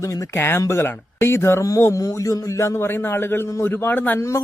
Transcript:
ഇന്ന് ക്യാമ്പുകളാണ്. ഈ ധർമ്മോ മൂല്യമൊന്നും ഇല്ല എന്ന് പറയുന്ന ആളുകളിൽ നിന്ന് ഒരുപാട് നന്മ.